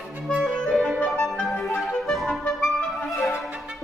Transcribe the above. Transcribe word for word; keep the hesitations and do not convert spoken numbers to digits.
(no speech)